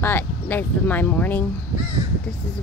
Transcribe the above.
But this is my morning. This is